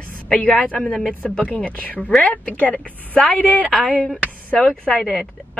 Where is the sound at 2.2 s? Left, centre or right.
Left.